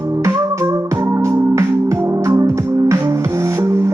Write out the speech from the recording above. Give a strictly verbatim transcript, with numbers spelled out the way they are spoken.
(no speech)